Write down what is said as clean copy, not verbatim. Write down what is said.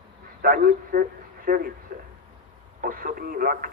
Stanice Střelice. Osobní vlak.